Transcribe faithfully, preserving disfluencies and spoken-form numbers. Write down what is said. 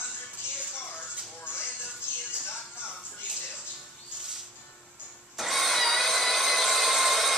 Kia cars or Orlando Kias dot com for details.